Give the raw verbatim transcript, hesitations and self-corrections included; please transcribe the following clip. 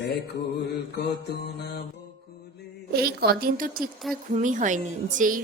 এই কদিন তো ঠিকঠাক ঘুমই হয়নি, যেই।